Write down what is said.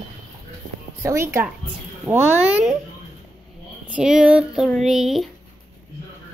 So we got 1, 2, 3.